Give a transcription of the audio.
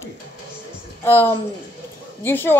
You should.